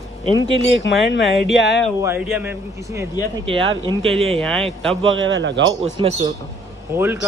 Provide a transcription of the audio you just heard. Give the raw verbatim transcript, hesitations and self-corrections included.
इनके लिए एक माइंड में आइडिया आया, वो आइडिया मेरे को किसी ने दिया था कि यार इनके लिए यहाँ एक टब वगैरह लगाओ, उसमें होल।